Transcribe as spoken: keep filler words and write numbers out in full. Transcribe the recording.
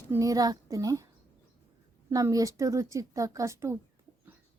ನೀರು ಹಾಕ್ತೀನಿ. ನಮ್ಗೆ ಎಷ್ಟು ರುಚಿಗೆ ತಕ್ಕಷ್ಟು ಉಪ್ಪು.